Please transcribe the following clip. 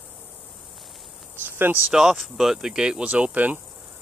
It's fenced off, but the gate was open.